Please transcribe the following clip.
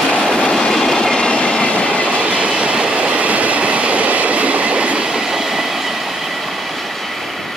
(no speech)